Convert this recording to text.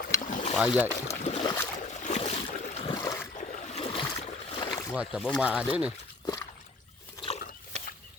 ปลาใหญ่ ว่าจะบ่มาเด้นี่